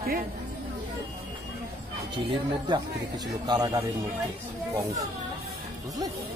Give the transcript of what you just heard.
জেলের মধ্যে আটকে রেখেছিল, কারাগারের মধ্যে কংস, বুঝলে?